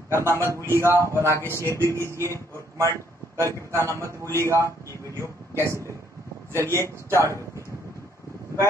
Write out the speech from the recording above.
करना मत भूलिएगा और आगे शेयर भी कीजिए और कमेंट करके बताना मत भूलिएगा कि वीडियो कैसी लगी। चलिए स्टार्ट करते हैं।